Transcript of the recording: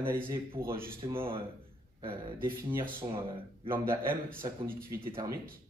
Analyser pour justement définir son lambda M, sa conductivité thermique.